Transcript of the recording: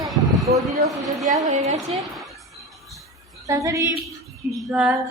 বৌদিরও পুজো দেওয়া হয়ে গেছে। তাড়াতাড়ি।